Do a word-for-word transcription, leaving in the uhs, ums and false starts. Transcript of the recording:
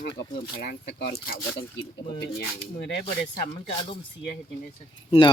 เราก็เพิ่มพลังสะกอนข่าวก็ต้องกินก็บ่เป็นหยัง มือได้บ่ได้ซ้ำมันก็อารมณ์เสียเฮ็ดจังได๋ซะ เนาะ